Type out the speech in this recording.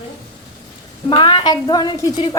মা এক ধরনের খিচুড়ি।